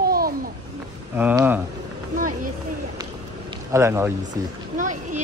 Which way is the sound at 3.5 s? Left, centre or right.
Centre.